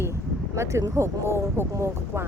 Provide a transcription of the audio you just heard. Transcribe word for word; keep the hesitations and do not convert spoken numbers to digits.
มาถึงหกโมงหกโมงกว่า